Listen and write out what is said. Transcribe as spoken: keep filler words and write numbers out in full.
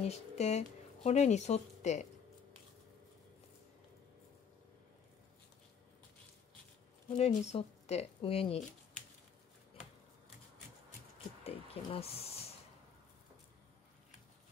にして骨に沿って骨に沿って上に切っていきます。